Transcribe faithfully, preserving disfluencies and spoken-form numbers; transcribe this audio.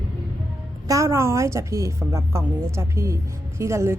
เก้าร้อยจ้ะพี่สำหรับกล่องนี้นะจ๊ะพี่ที่ระลึก